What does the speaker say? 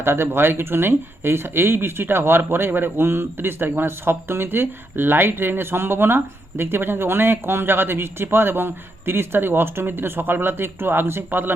তাতে ভয়ের কিছু নেই। এই বৃষ্টিটা হওয়ার পরে এবারে 29 তারিখ মানে সপ্তমীতে লাইট রেনের সম্ভাবনা দেখতে পাচ্ছেন যে অনেক কম জায়গাতে বৃষ্টিপাত এবং 30 তারিখ অষ্টমীর দিনে সকালবেলাতে একটু আংশিক পাতলা।